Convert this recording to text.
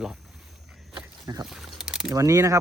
ลอด นะครับ ในวันนี้นะครับ